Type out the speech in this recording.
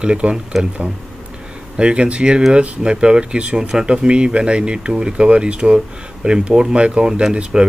Click on confirm. Now you can see here viewers, my private key is shown in front of me. When I need to recover, restore or import my account, then this private